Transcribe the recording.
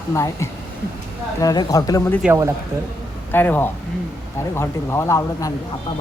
नाही, डायरेक्ट हॉटेलमध्येच यावं लागतं. काय रे भावा? डायरेक्ट हॉटेल भावाला आवडत नाही आता.